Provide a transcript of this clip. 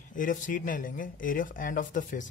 Area of seat नहीं लेंगे, area of end of the face.